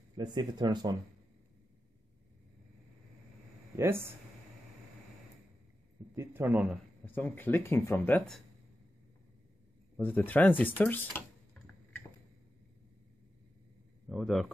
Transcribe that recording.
Let's see if it turns on. Yes, it did turn on. There's some clicking from that. Was it the transistors? No, they are